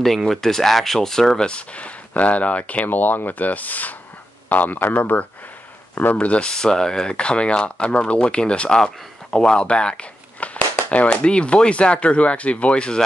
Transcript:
With this actual service that came along with this. I remember this coming up. I remember looking this up a while back. Anyway, the voice actor who actually voices